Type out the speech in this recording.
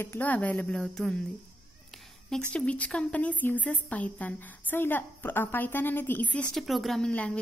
లో అవైలబుల్ అవుతుంది. Next, which companies uses Python? So ఇలా పైథాన్ అనేది easiest programming language.